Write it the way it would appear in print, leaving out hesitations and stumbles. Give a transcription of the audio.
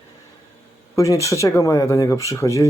Później 3 maja do niego przychodzili.